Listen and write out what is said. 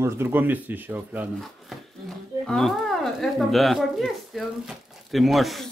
Может, в другом месте еще aufladen. А, это в другом месте. Ты можешь.